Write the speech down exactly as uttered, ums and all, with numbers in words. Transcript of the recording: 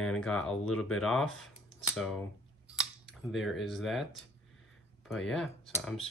And it got a little bit off. So there is that. But yeah, so I'm